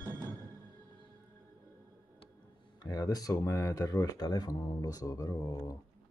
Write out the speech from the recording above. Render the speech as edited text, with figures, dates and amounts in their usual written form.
E adesso come terrò il telefono non lo so, però.